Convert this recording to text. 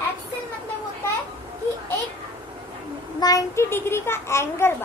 Axial मतलब होता है कि एक 90 डिग्री का एंगल।